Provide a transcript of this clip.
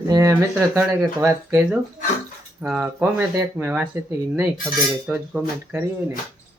ને મિત્રો, થોડીક એક વાત કહી દઉં. કોમેન્ટ એક મેં વાંચી હતી, નહીં ખબર હોય તો જ કોમેન્ટ કરી હોય ને.